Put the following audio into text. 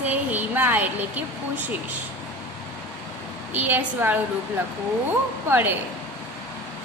હિમા એટલે કે પુશિસ, ઈએસ વાળું રૂપ લખવું પડે.